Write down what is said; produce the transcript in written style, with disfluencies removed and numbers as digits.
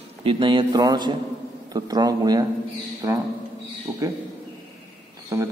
રીતના અહીંયા 3 છે તો 3 ગુણ્યા 3. ઓકે, તમે.